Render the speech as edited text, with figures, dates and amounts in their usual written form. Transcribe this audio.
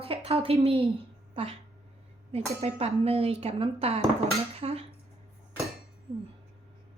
แค่เท่าที่มีไป แม่จะไปปั่นเนยกับน้ำตาลก่อนนะคะ